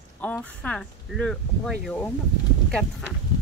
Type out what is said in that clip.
Enfin, le royaume, quatrain.